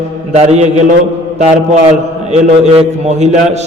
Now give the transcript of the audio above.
দাঁড়িয়ে গেল। তারপর এলো এক মহিলা।